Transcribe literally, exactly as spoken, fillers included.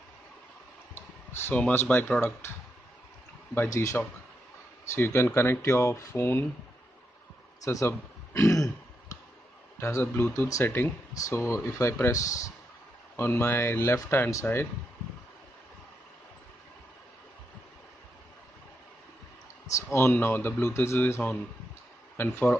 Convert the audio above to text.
So must buy product by G-Shock. So you can connect your phone. So it's a it has a Bluetooth setting. So if I press on my left hand side, it's on now. The Bluetooth is on. And for